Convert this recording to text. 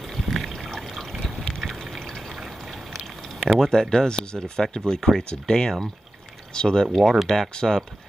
And what that does is it effectively creates a dam so that water backs up.